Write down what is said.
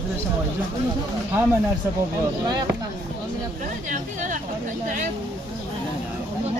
Hamma narsa bor bu yoqda.